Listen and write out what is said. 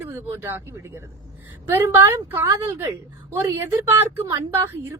போன்றாகி விடுகிறது. பெரும்பாலும் காதல்கள் ஒரு எதிர்பார்க்கும் அன்பாக.